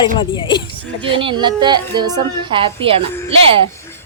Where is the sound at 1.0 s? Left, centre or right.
Right.